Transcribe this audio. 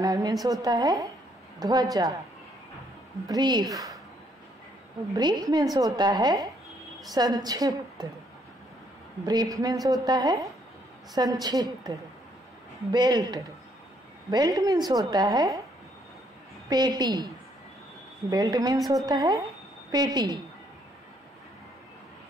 Means होता है ध्वजा। Brief, brief means होता है संक्षिप्त। ब्रीफ मीन्स होता है संक्षिप्त। Belt, belt means होता है पेटी। बेल्ट मीन्स होता है पेटी।